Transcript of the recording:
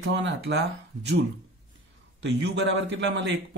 થવાના આટલા જૂલ. તો યુ બરાબર કેટલા મળે? એક.